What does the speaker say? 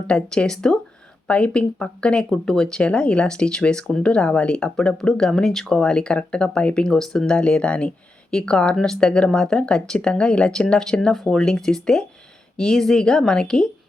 Touch చేస్తూ piping పక్కనే కుట్టు వచ్చేలా ఇలా స్టిచ్ వేసుకుంటూ రావాలి. అప్పుడప్పుడు గమనించుకోవాలి కరెక్ట్గా పైపింగ్ వస్తుందా లేదా అని. ఈ కార్నర్స్ దగ్గర మాత్రం ఖచ్చితంగా ఇలా చిన్న చిన్న ఫోల్డింగ్స్ ఇస్తే ఈజీగా మనకి.